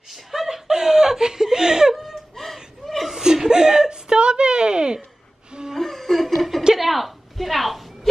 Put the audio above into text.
Shut up. Stop it. Get out. Get out.